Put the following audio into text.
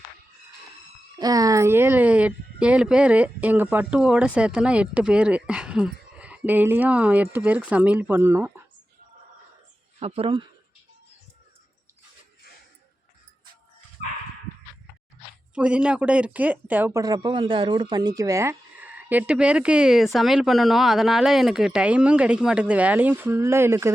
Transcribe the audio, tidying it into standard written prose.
7 பேர், எங்கள் பட்டுவோடு சேர்த்தனா 8 பேர். டெய்லியும் 8 பேருக்கு சமையல் பண்ணணும். அப்புறம் புதினா கூட இருக்குது, தேவைப்படுறப்போ வந்து அறுவடை பண்ணிக்குவேன். 8 பேருக்கு சமையல் பண்ணணும். அதனால் எனக்கு டைமும் கிடைக்க மாட்டேங்குது, வேலையும் ஃபுல்லாக இழுக்குது.